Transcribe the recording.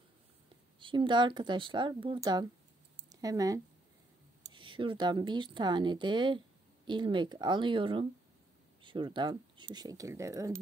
Şimdi arkadaşlar buradan hemen şuradan bir tane de ilmek alıyorum. Şuradan şu şekilde ön.